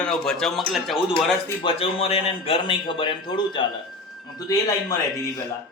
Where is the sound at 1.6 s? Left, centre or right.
Left.